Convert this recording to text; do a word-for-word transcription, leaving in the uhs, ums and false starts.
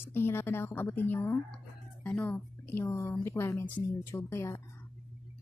Nahihirapan na akong abutin yung ano, yung requirements ni YouTube. Kaya,